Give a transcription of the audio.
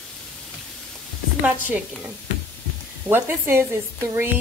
This is my chicken. What this is is 3